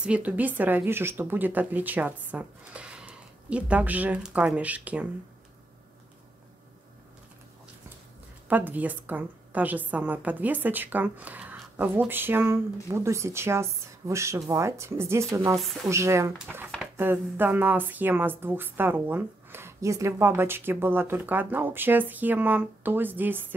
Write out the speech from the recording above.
Цвету бисера я вижу, что будет отличаться. И также камешки. Подвеска. Та же самая подвесочка. В общем, буду сейчас вышивать. Здесь у нас уже дана схема с двух сторон. Если в бабочке была только одна общая схема, то здесь